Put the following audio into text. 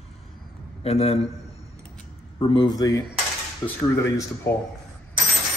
And then remove the screw that I used to pull.